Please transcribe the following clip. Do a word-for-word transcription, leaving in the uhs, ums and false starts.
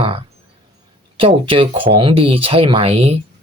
เจ้าเจอของดีใช่ไหม